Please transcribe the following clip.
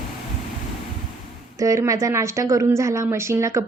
तर माझा नाश्ता करून झाला, मशीनला.